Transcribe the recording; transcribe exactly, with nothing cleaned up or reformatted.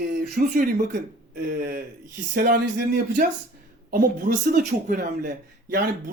E, şunu söyleyeyim bakın, e, hissel analizlerini yapacağız ama burası da çok önemli. Yani.